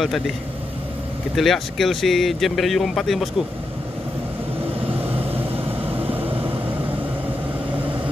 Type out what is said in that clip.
Tadi kita lihat skill si Jember Euro 4 ini bosku.